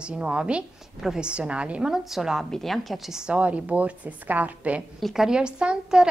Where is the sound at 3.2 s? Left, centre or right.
Right.